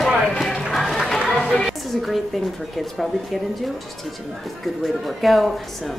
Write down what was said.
This is a great thing for kids probably to get into. Just teach them a good way to work out, some